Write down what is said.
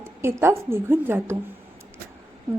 येताच निघून जातो.